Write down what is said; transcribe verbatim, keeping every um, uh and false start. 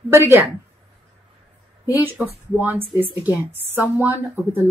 But again, Page of Wands is again someone with a